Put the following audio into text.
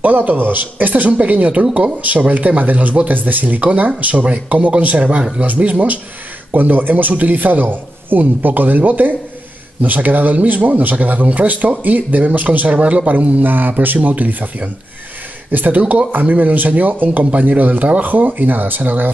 Hola a todos, este es un pequeño truco sobre el tema de los botes de silicona, sobre cómo conservar los mismos cuando hemos utilizado un poco del bote, nos ha quedado el mismo, nos ha quedado un resto y debemos conservarlo para una próxima utilización. Este truco a mí me lo enseñó un compañero del trabajo y nada, se lo